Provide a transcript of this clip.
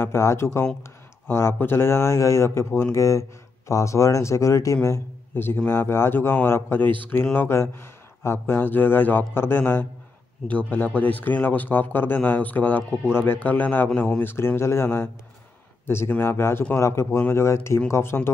यहाँ पे आ चुका हूँ और आपको चले जाना है गाइस आपके फ़ोन के password and security में। जैसे कि मैं यहाँ पे आ चुका हूँ और आपका जो स्क्रीन लॉक है आपको यहाँ से जो है गाइस ऑफ कर देना है। जो पहले आपका जो स्क्रीन लॉक उसको ऑफ कर देना है। उसके बाद आपको पूरा बैक कर लेना है, अपने होम स्क्रीन में चले जाना है। जैसे कि मैं यहाँ पे आ चुका हूँ और आपके फ़ोन में जो है थीम का ऑप्शन तो।